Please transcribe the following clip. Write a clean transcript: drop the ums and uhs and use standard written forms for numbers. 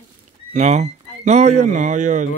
No, no, yo no, yo.